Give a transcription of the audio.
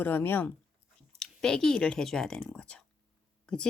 그러면 빼기 1을 해줘야 되는 거죠. 그지?